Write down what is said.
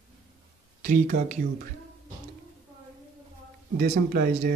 3 का cube. This implies.